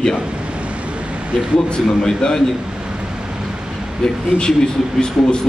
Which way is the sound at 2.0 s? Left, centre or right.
Left.